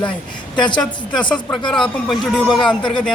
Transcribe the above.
आहे. तसाच प्रकार आपण पंचवटी विभागाअंतर्गत.